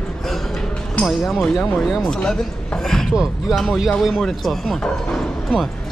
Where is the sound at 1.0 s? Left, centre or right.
Centre.